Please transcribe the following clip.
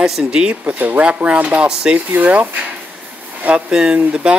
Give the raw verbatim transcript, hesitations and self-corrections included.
Nice and deep with a wraparound bow safety rail. Up in the back.